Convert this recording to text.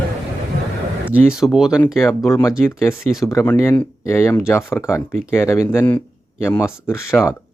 G Subodhan, K Abdul Majeed, K C Subramanian, A M Jafar Khan, P K Aravindan, M S Irshad.